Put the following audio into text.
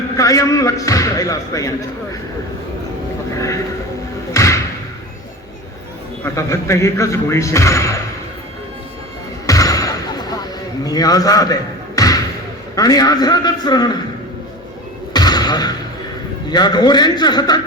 कायम लक्षात राहिला असता यांच्या. आता फक्त एकच गोळी शिल्लक. मी आझाद आहे आणि आझादच राहणार. या गोऱ्यांच्या हातात.